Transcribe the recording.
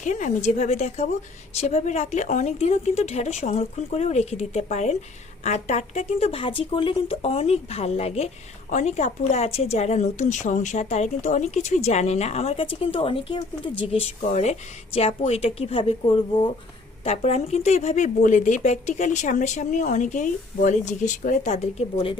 আমি যেভাবে দেখাবো সেভাবে রাখলে অনেক দিনও কিন্তু ঢেঁড়স সংরক্ষণ করেও রেখে দিতে পারেন। আর টাটকা কিন্তু ভাজি করলে কিন্তু অনেক ভাল লাগে। অনেক আপুরা আছে যারা নতুন সংসার, তারা কিন্তু অনেক কিছুই জানে না। আমার কাছে কিন্তু অনেকেও কিন্তু জিজ্ঞেস করে যে আপু এটা কিভাবে করব। তারপর আমি কিন্তু এভাবেই বলে দিই, প্র্যাকটিক্যালি সামনাসামনি অনেকেই বলে, জিজ্ঞেস করে, তাদেরকে বলে।